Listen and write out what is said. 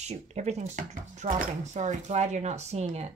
Shoot, everything's dropping. Sorry, glad you're not seeing it.